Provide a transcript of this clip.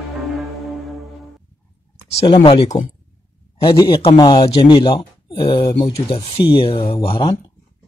السلام عليكم. هذه إقامة جميلة موجودة في وهران.